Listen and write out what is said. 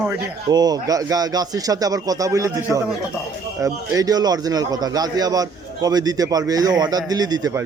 ও গাছের সাথে আবার কথা বলে দিতে হবে। এইটা হলো অরিজিনাল কথা। গাছে আবার কবে দিতে পারবে, এই যে অর্ডার দিলে দিতে পারবে।